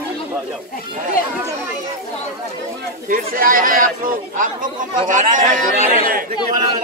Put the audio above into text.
फिर से आए हैं आप लोग, आप लोग को हम पहचानते हैं।